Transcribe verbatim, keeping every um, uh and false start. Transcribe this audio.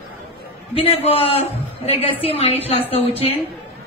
Bine vă regăsim aici la Stăuceni.